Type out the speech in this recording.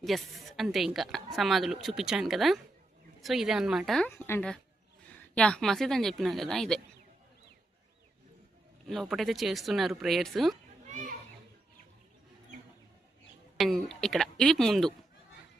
Yes, అంతే. ఇంకా సమాధులు చూపించాను కదా, సో ఇదే అనమాట. అండ్ యా, మసీద్ అని చెప్పినా కదా, ఇదే. లోపటైతే చేస్తున్నారు ప్రేయర్స్. అండ్ ఇక్కడ ఇది ముందు.